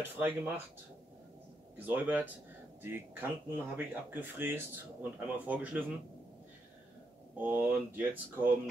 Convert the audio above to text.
Frei gemacht, gesäubert, die Kanten habe ich abgefräst und einmal vorgeschliffen. Und jetzt kommen